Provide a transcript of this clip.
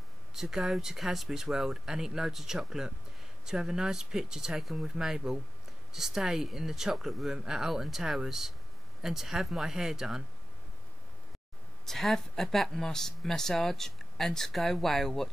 To go to Casby's World and eat loads of chocolate, to have a nice picture taken with Mabel, to stay in the chocolate room at Alton Towers, and to have my hair done. To have a back massage and to go whale watching.